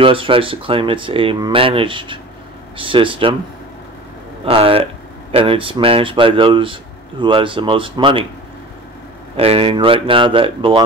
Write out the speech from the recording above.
U.S. tries to claim it's a managed system, and it's managed by those who has the most money. And right now that belongs.